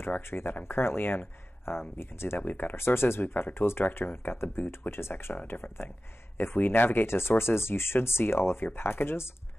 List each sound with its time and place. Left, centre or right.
0.0 s speech: left
2.4 s speech: left
2.7 s speech: left